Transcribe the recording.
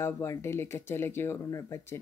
अंडे लेके चले गए और उन्होंने बच्चे।